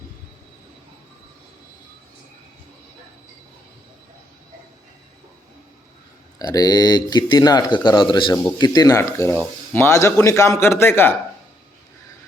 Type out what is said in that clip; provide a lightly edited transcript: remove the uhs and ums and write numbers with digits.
अरे किती नाटकं करावं रे शंभू, किती नाटकं करावं. माझं कुणी काम करतंय का?